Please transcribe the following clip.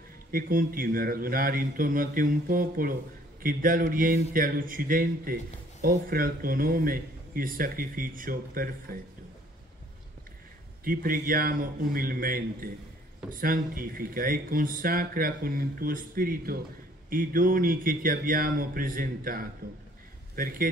E continui a radunare intorno a te un popolo che dall'Oriente all'Occidente offre al tuo nome il sacrificio perfetto. Ti preghiamo umilmente, santifica e consacra con il tuo Spirito i doni che ti abbiamo presentato, perché